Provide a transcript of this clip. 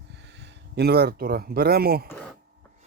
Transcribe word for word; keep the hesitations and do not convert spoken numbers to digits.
Інвертора. Беремо.